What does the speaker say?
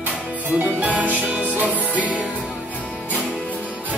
Through the mansions of fear.